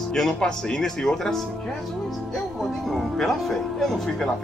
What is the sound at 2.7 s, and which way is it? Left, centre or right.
Speech, centre.